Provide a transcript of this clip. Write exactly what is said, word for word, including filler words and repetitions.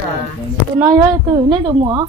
Tụi nó ơi, từ nay tụi mùa.